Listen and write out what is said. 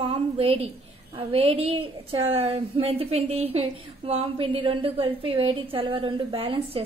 వామ్ వేడి వేడి మెంతిపిండి వాము పిండి రెండు కలిపి వేడి చలవ రెండు బ్యాలెన్స్.